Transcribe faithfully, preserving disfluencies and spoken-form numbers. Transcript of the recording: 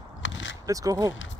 Let's go home.